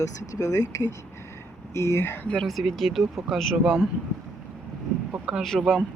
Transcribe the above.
Досить великий. І зараз відійду, покажу вам.